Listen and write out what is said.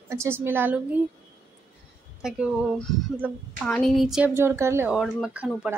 अच्छे से मिला लूँगी ताकि वो मतलब पानी नीचे एब्जॉर्ब कर ले और मक्खन ऊपर।